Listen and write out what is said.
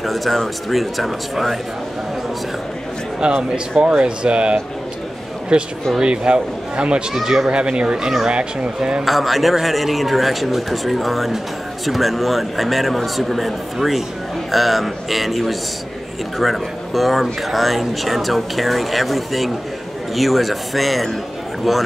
The time I was 3 to the time I was 5. So, as far as Christopher Reeve, how much did you ever have any interaction with him? I never had any interaction with Chris Reeve on Superman 1. I met him on Superman 3, and he was incredible. Warm, kind, gentle, caring, everything you as a fan would want.